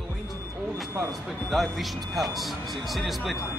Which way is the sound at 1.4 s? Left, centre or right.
Centre.